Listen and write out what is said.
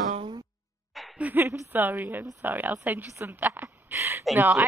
I'm sorry. I'm sorry. I'll send you some back. No, Thank you.